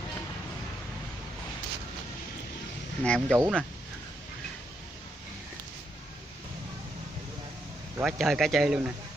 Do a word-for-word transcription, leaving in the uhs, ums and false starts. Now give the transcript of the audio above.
Nè ông chủ nè. Quá trời cá chê luôn nè.